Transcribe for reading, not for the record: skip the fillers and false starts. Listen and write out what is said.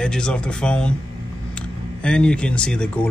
Edges of the phone, and you can see the gold.